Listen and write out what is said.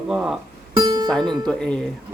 ก็ สาย 1 ตัว A